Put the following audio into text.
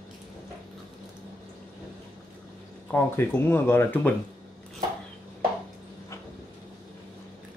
Con thì cũng gọi là trung bình.